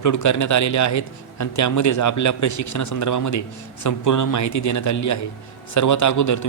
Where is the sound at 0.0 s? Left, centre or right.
Left.